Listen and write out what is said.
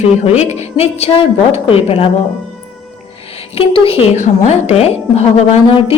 শ্ৰীহৰিক নিশ্চয় বধ কৰি পেলাব। কিন্তু সেই সময়তে ভগৱানৰ।